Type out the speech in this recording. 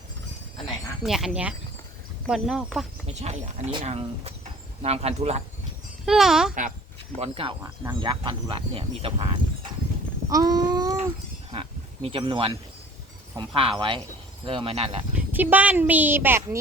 อันไหนฮะ เนี่ยอันเนี้ย บอนนอกปะ ไม่ใช่อ่ะ อันนี้ นางพันธุรัตน์ เหรอ ครับบอลเก่าอ่ะนางยักษ์พันธุรัตน์เนี่ยมีสะพาน อ๋อ ฮะมีจำนวน ผมผ่าไว้ เริ่มไม่นั่นแหละ ที่บ้านมีแบบนี้